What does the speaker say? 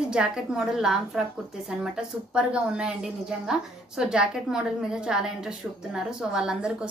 Jacket model long frock kurtis అనమాట. Super గా ఉన్నాయండి నిజంగా. So jacket model మీద చాలా ఇంట్రెస్ట్ చూపుతున్నారు. సో వాళ్ళందరి కోసం.